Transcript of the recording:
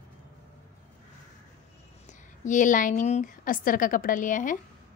ये लाइनिंग अस्तर का कपड़ा लिया है।